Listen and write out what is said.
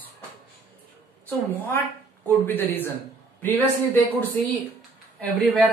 So what could be the reason? Previously they could see everywhere.